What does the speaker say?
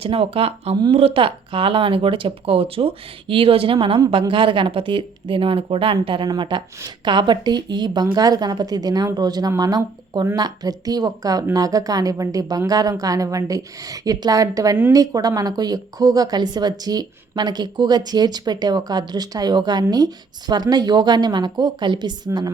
ఒక అమృత కాలం అని కూడా చెప్పుకోవచ్చు. ఈ రోజునే మనం బంగారు గణపతి దినం అని కూడా అంటారనమాట. కాబట్టి ఈ బంగారు గణపతి దినం రోజున మనం కొన్న ప్రతి ఒక్క నగ కానివ్వండి, బంగారం కానివ్వండి, ఇట్లాంటివన్నీ కూడా మనకు ఎక్కువగా కలిసి వచ్చి మనకి ఎక్కువగా చేర్చి పెట్టే ఒక అదృష్ట యోగాన్ని, స్వర్ణ యోగాన్ని మనకు కల్పిస్తుందన్నమాట.